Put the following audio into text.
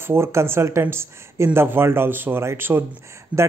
4 consultants in the world also, right? So that